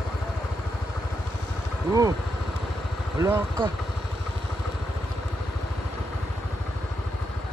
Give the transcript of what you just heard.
Oh, wala ka.